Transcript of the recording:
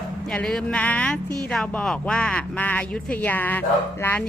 อย่าลืมนะที่เราบอกว่ามาอยุธยาร้าน